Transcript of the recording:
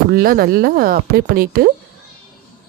ஃபுல்லாக நல்லா அப்ளை பண்ணிவிட்டு.